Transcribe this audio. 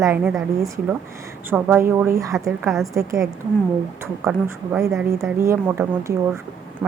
লাইনে দাঁড়িয়েছিল, সবাই ওর এই হাতের কাজ দেখে একদম মুগ্ধ, কারণ সবাই দাঁড়িয়ে দাঁড়িয়ে মোটামুটি ওর।